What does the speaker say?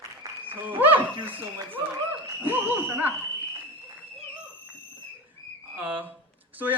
So thank you so much, Sana. Sana. So.